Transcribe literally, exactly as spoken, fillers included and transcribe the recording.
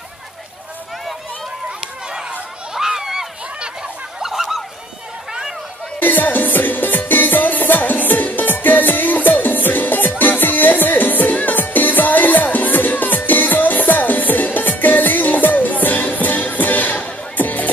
Y goza, qué lindo, y tiene, y baila, y goza, qué lindo.